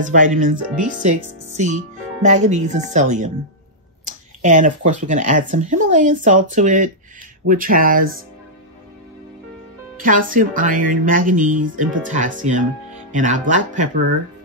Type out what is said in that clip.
Vitamins B6, C, manganese, and selenium. And of course, we're going to add some Himalayan salt to it, which has calcium, iron, manganese, and potassium, and our black pepper.